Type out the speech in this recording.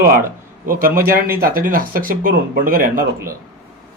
व कर्मचाऱ्यांनी तातडीने हस्तक्षेप करून बंडगर यांना रोखलं.